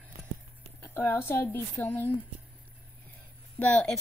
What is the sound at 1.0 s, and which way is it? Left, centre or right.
Speech, left.